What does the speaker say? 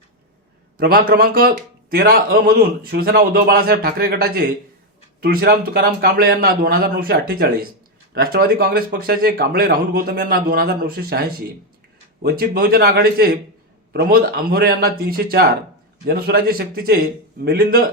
प्रभाग क्रमांक 13 अ मधून शिवसेना उद्धव बाळासाहेब ठाकरे गटाचे तुळशीराम तुकाराम कांबळे यांना 2948, राष्ट्रवादी काँग्रेस पक्षाचे कांबळे राहुल गौतम यांना 2986, वंचित बहुजन आघाडीचे प्रमोद आंभोरे यांना 304, जनसुराज्य शक्तीचे मिलिंद.